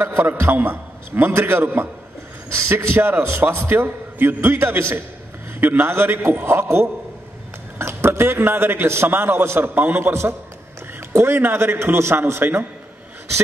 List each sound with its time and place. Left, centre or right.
0.0 s a man's voice: right
0.5 s a man's voice: right